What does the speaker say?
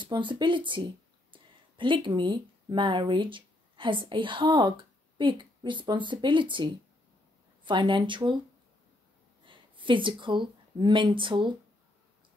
Responsibility. Polygamy marriage has a hard, big responsibility. Financial, physical, mental.